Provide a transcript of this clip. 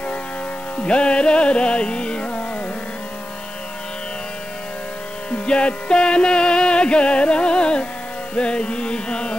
घर रही जतन घर रही।